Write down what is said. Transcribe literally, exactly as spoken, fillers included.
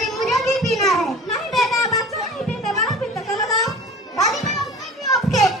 मुझे भी पीना है। नहीं बेटा, बच्चा नहीं पीते, बड़ा पीते, चलो जाओ। दादी मैं आपके।